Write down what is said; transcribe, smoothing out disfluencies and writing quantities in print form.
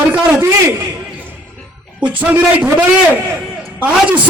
સરકાર હતી ઉચ્છંગરાય ઢેબરે આજ.